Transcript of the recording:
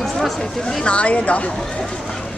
Nei da.